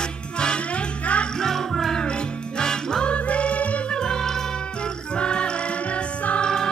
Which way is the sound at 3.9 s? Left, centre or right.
Centre.